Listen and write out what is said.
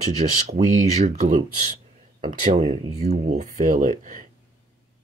To just squeeze your glutes. I'm telling you, you will feel it.